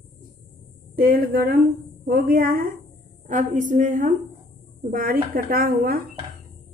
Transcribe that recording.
तेल गरम हो गया है। अब इसमें हम बारीक कटा हुआ।